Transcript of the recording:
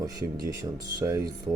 86 zł.